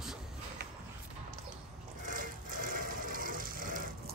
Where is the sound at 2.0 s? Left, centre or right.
Right.